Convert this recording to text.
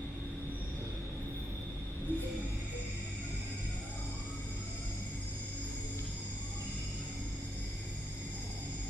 (no speech)